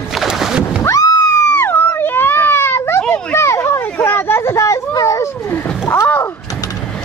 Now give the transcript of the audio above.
Oh yeah! Look at that! Holy crap, that's a nice fish! Oh!